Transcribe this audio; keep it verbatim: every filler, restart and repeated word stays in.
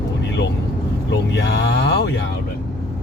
โอ้นี่ลงลงยาวยาวเลย